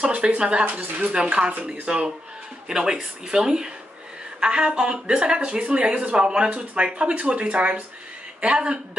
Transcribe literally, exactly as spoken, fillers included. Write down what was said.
So much face masks, I have to just use them constantly, so they don't waste. You feel me? I have on this, I got this recently. I used this about one or two, like probably two or three times. It hasn't